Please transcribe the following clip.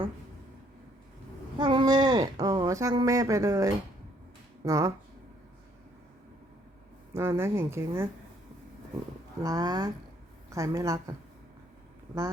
ช่างแม่อ๋อช่างแม่ไปเลย เนาะ นอนนะเก่งๆนะ รัก ใครไม่รักอะ รัก